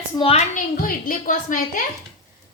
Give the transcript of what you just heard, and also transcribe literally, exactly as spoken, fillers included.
Morning idli కోసం అయితే.